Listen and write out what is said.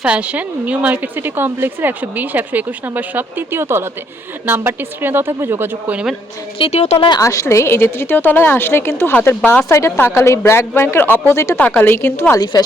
Fashion, new market city কমপ্লেক্সের 120, 121 নম্বর সব, তৃতীয় তলাতে। নাম্বারটি স্ক্রিনে দেওয়া থাকবে, যোগাযোগ করে নেবেন। তৃতীয় তলায় আসলেই, এই যে তৃতীয় তলায় আসলে কিন্তু হাতের বা সাইডে তাকালেই, ব্র্যাক ব্যাংকের অপোজিটে তাকালেই কিন্তু আলি ফ্যাশন।